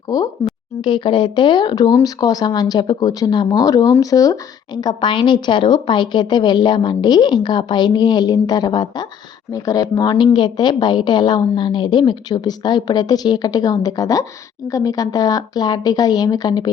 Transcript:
ఇంకా ఇక్కడైతే రూమ్స్ కోసం అని చెప్పి కూర్చున్నాము. రూమ్స్ ఇంకా పైన ఇచ్చారు, పైకి అయితే వెళ్ళామండి. ఇంకా పైన వెళ్ళిన తర్వాత మీకు రేపు మార్నింగ్ అయితే బయట ఎలా ఉందనేది మీకు చూపిస్తా. ఇప్పుడైతే చీకటిగా ఉంది కదా, ఇంకా మీకు అంత క్లారిటీగా ఏమి.